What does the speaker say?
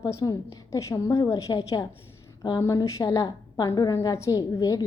पासून तर 100 वर्षाच्या मनुष्याला पांडुरंगाचे वेड.